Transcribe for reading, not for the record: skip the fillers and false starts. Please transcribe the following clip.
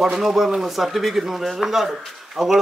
പഠനോപകരണങ്ങളും സർട്ടിഫിക്കറ്റും റേഷൻ കാർഡും അതുപോലെ.